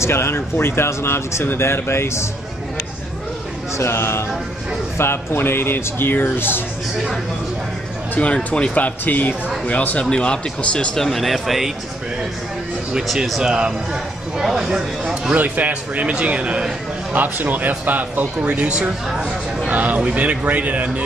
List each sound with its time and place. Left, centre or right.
0.0 s speech: left
3.7 s speech: left
8.2 s speech: left
10.0 s speech: centre
11.0 s speech: centre
13.0 s speech: centre
13.4 s speech: centre
15.3 s a man's voice: right
17.1 s speech: right